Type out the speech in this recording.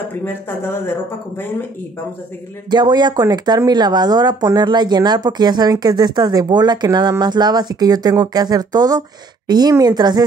La primera tandada de ropa, acompáñenme y vamos a seguirle. Ya voy a conectar mi lavadora, ponerla a llenar, porque ya saben que es de estas de bola que nada más lava, así que yo tengo que hacer todo. Y mientras